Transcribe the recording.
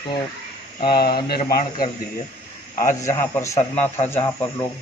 को निर्माण कर दिए। आज जहाँ पर सरना था, जहाँ पर लोग।